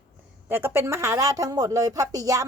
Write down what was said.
แต่ก็เป็นมหาราชทั้งหมดเลยพระปิยะ